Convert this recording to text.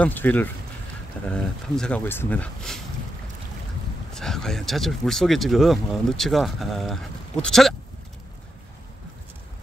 주위를 탐색하고 있습니다. 자, 과연 찾을 물속에 지금 누치가 모두 찾아!